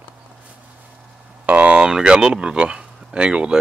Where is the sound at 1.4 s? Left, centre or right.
Right.